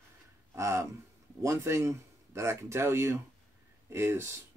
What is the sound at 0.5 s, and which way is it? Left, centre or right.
Speech, right.